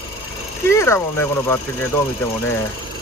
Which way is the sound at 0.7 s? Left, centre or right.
Centre.